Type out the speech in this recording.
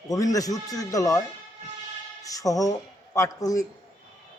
গোবিন্দাসী উচ্চ বিদ্যালয় সহ পাঠক্রমিক।